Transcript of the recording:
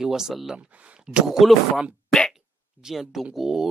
Wasallam. Dugukolo fan bɛɛ, diɲɛ don o.